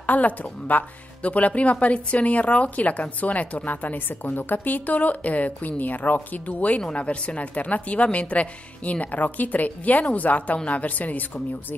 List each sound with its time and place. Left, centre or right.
0.0 s speech: left